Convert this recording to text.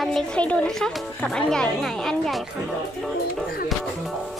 อันเล็กให้ดูนะคะ กับอันใหญ่ไหนอันใหญ่ค่ะ นี่ค่ะ